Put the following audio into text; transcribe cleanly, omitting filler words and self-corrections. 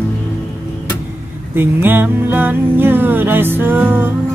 Tình em lớn như đại dương.